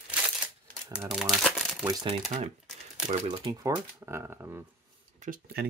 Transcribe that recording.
And I don't want to waste any time. What are we looking for? Just any.